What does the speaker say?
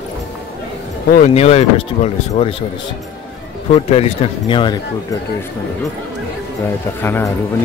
हो, नेवारी फेस्टिभल रहेछ, हो रहेछ, हो रहेछ। Food traditional, Newari food ट्रेडिसनलहरू र यता खानाहरू पनि।